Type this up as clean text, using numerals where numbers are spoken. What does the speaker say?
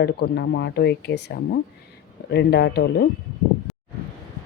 మాట్లాడుకున్నాము, ఆటో ఎక్కేసాము, 2 ఆటోలు.